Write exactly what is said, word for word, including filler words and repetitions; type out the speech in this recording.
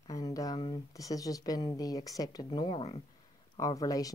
And um, this has just been the accepted norm of relationship.